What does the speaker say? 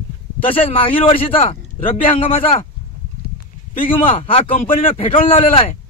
तसेच मागील वर्षीचा रब्बी हंगामाचा पीक विमा हा कंपनीनं फेटाळून लावलेला आहे.